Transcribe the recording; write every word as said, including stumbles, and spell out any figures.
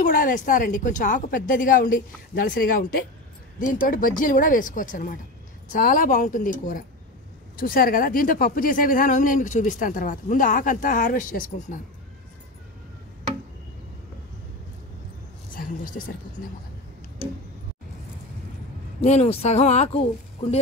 కూడా వేస్తారండి. కొంచెం ఆకు పెద్దదిగా ఉండి దళసరిగా ఉంటే దీంతో బజ్జీలు కూడా వేసుకోవచ్చు అనమాట. చాలా బాగుంటుంది ఈ కూర. చూసారు కదా, దీంతో పప్పు చేసే విధానం నేను మీకు చూపిస్తాను తర్వాత. ముందు ఆకంతా హార్వెస్ట్ చేసుకుంటున్నాను. సగం చేస్తే సరిపోతుందేమో కదా. నేను సగం ఆకు కుండీ.